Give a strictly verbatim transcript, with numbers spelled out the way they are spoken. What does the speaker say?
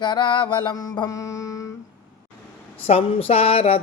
కరావలంబం. సంసార.